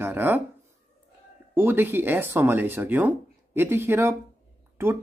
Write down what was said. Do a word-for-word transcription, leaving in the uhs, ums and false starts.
ओदेखि एससम्म ल्याइसक्यौँ। यतिखेर।